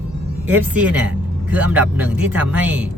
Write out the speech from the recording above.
FC เนี่ยคืออันดับหนึ่งที่ทำให้